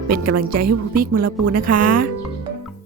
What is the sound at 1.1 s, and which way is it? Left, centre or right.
Speech, right.